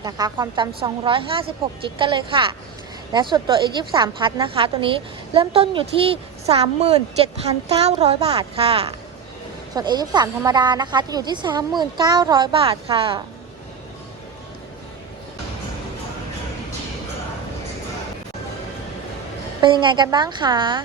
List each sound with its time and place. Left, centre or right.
0.0 s a woman's voice: centre
19.6 s speech: centre